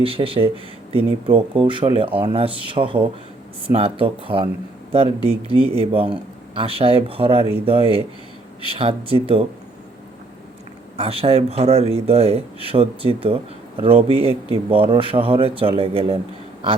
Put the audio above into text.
শেষে তিনি প্রকৌশলে অনার্সসহ স্নাতক হন। তার ডিগ্রি এবং আশায় ভরা হৃদয়ে সজ্জিত রবি একটি বড় শহরে চলে গেলেন।